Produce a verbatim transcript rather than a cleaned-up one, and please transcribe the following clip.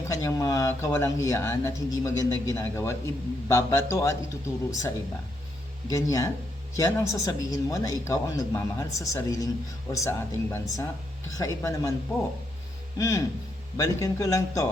Kanyang mga kawalanghiyaan at hindi magandang ginagawa, ibabato at ituturo sa iba. Ganyan? Yan ang sasabihin mo na ikaw ang nagmamahal sa sariling o sa ating bansa? Kakaiba naman po. Hmm, balikan ko lang to.